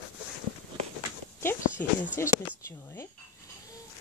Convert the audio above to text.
There she is. There's Miss Joy.